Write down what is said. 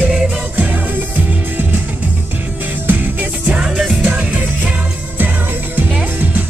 Evil clowns. It's time to start the countdown. ¿Qué?